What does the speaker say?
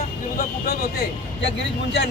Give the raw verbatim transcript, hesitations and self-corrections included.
विरोधक उठत होते, या गिरीश भाऊंच्या.